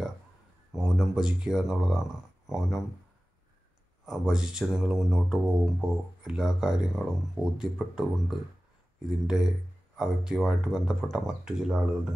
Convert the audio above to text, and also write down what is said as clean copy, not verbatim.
മൗനം ഭജിക്കുക എന്നുള്ളതാണ്. മൗനം ഭജിച്ച് നിങ്ങൾ മുന്നോട്ട് പോകുമ്പോൾ എല്ലാ കാര്യങ്ങളും ബോധ്യപ്പെട്ടുകൊണ്ട് ഇതിന്റെ ആ വ്യക്തിയുമായിട്ട് ബന്ധപ്പെട്ട മറ്റു ചില ആളുകൾ.